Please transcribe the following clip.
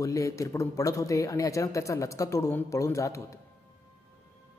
कोल्हे तिरपडून पडत होते आणि अचानक त्याचा लचका तोडून पळून जात होते.